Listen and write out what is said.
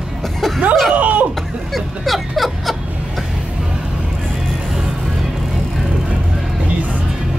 No! He's.